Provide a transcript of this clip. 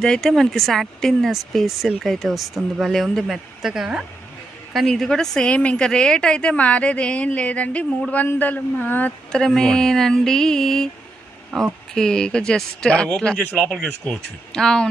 ఇదైతే మనకి satin space silk అయితే వస్తుంది. భలే ఉంది మెత్తగా. కానీ ఇది కూడా సేమ్, ఇంకా రేట్ అయితే మారేది ఏం లేదండి, 300 మాత్రమేనండి. ఓకే, ఇక జస్ట్ ఓపెన్ చేసి లోపలికి వేసుకోవచ్చు. అవును.